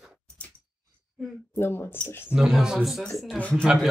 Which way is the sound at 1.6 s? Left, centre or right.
Left.